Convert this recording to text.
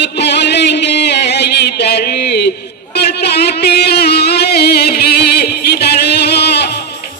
खोलेंगे इधर बरसात आएगी इधर।